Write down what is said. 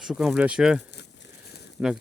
Szukam w lesie, na